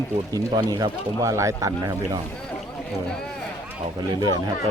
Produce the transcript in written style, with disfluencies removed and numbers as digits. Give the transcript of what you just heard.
ขูดหินตอนนี้ครับ ผมว่าหลายตันนะครับพี่น้อง โอ้ เอากันเรื่อยๆนะครับ